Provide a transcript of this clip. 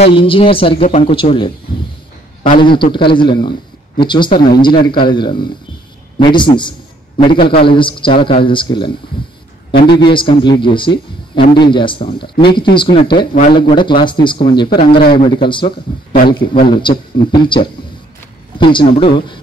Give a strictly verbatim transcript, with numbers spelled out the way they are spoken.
Engineer సరిగ్గా పనికొచ్చేవాడు లేదు. కాలేజీలు, తొట్టు కాలేజీలు ఎన్నో ఉన్నాయి, మీరు చూస్తారు. నా ఇంజనీరింగ్ కాలేజీలు ఎన్నో ఉన్నాయి, medicines, medical colleges చాలా కాలేజెస్కి వెళ్ళాను. ఎంబీబీఎస్ కంప్లీట్ చేసి ఎండీలు చేస్తూ ఉంటారు. మీకు తీసుకున్నట్టే వాళ్ళకి కూడా క్లాస్ తీసుకోమని చెప్పి రంగరాయ మెడికల్స్లో వాళ్ళకి వాళ్ళు చెప్ పిలిచారు. పిలిచినప్పుడు.